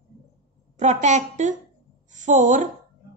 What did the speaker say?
Protect for.